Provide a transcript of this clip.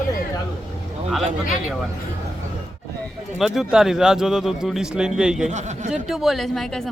નથી, તારી રાહ જોતો તો તું ડીશ લઈને બેહી ગઈ. જુઠ્ઠું બોલે છે, મારી કસમ.